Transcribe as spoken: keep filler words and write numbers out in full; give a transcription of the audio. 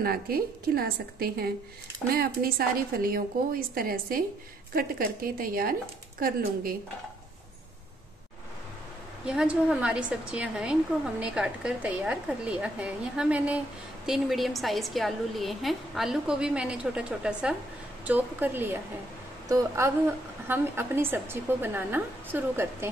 बना के खिला सकते हैं। मैं अपनी सारी फलियों को इस तरह से कट करके तैयार कर लूँगी। यहाँ जो हमारी सब्जियां हैं इनको हमने काट कर तैयार कर लिया है। यहाँ मैंने तीन मीडियम साइज़ के आलू लिए हैं। आलू को भी मैंने छोटा छोटा सा चॉप कर लिया है। तो अब हम अपनी सब्जी को बनाना शुरू करते हैं।